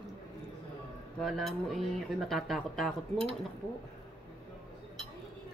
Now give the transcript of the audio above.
Kala mo eh, ako'y matatakot-takot mo. Anak po.